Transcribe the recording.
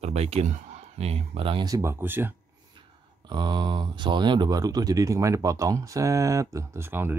Perbaikin. Nih barangnya sih bagus ya. Soalnya udah baru tuh, jadi ini kemarin dipotong set tuh, terus sekarang udah.